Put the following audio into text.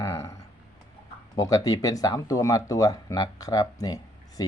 ปกติเป็น 3 ตัวมาตัวนะครับนี่